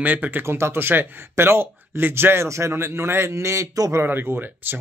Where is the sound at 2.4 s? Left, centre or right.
Right.